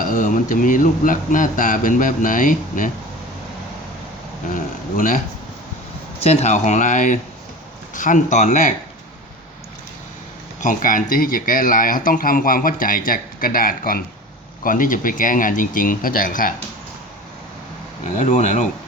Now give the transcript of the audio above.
มันจะมีรูปลักษณ์หน้าตาเป็นแบบไหนนะ ดูนะ เส้นเถาของลาย ขั้นตอนแรก ของการที่จะแกะลาย เขาต้องทำความเข้าใจจากกระดาษก่อน ก่อนที่จะไปแกะงานจริงๆ เข้าใจไหมคะ แล้วดูหน่อยลูก